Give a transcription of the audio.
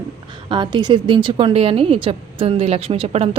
తీసి దించుకోండి అని చెప్తుంది లక్ష్మి. చెప్పడంతో.